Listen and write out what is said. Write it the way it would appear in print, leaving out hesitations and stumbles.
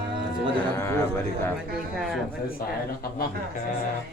สวัสดีครับ สวัสดีครับ สวัสดีค่ะ ช่วงสายๆเนาะครับเนาะ ครับ